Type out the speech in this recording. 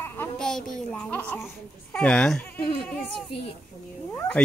Baby Elijah. Yeah. His feet. Are